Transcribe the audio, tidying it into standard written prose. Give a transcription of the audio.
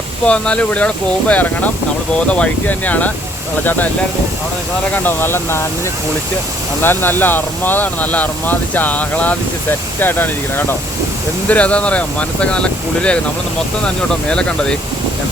ഇപ്പോൾ വന്നാലും ഇവിടെ പോകുമ്പോൾ ഇറങ്ങണം. നമ്മൾ പോകുന്ന വഴിക്ക് തന്നെയാണ് വെള്ളച്ചാട്ടം. എല്ലാവരും അവിടെ നിൽക്കുന്നവരെ കണ്ടോ, നല്ല നനഞ്ഞ് കുളിച്ച് എന്നാലും നല്ല അർമാദാണ്. നല്ല അർമാദിച്ച് ആഹ്ലാദിച്ച് സെറ്റായിട്ടാണ് ഇരിക്കുന്നത് കേട്ടോ. എന്തൊരു അതാണെന്നറിയാം, മനസ്സൊക്കെ നല്ല കുളിരേക്കും. നമ്മൾ മൊത്തം നനഞ്ഞു കേട്ടോ. മേലെ കണ്ടത്.